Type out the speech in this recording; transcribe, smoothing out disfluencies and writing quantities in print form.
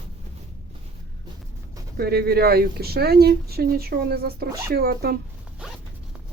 Перевіряю кишені, чи нічого не застрочила там.